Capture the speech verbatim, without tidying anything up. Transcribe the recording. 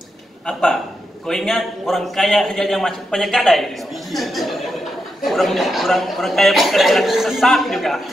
Apa? Kau ingat orang kaya saja yang masuk pajak gadai? Orang orang orang kaya pun kadang-kadang sesak juga.